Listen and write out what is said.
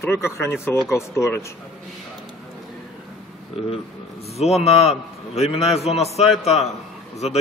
Настройка хранится в local storage. Временная зона сайта задается.